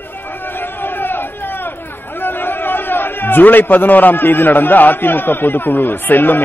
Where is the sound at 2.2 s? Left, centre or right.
Left.